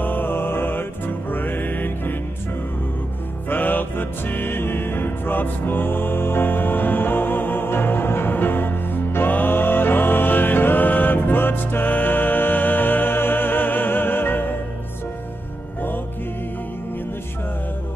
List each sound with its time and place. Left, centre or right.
0.0 s music: left
3.4 s music: left